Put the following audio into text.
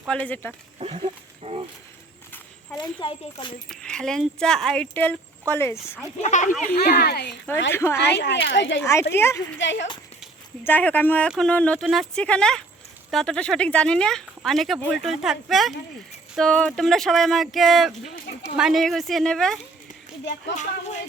College এটা। Helencha ITI college. Helencha ITL college. ITI. যাই হোক, আমি এখনও নতুন আসছি এখানে, ততটা সঠিক জানি না, অনেকে ভুল টুল থাকবে, তো তোমরা সবাই আমাকে মানিয়ে গুছিয়ে নেবে। দেখো।